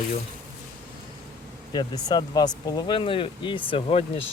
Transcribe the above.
52,5 і сьогодні.